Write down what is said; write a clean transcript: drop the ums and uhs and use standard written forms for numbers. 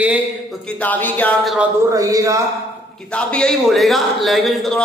तो किताबी ज्ञान से थोड़ा दूर रहिएगा, किताब भी यही बोलेगा, लैंग्वेज का थोड़ा।